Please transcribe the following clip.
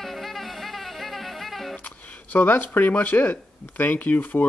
So that's pretty much it. Thank you for